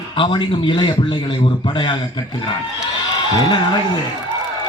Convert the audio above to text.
அவனினும் இளைய பிள்ளைகளை ஒரு படையாக கட்டுகிறான். என்ன நடக்குது?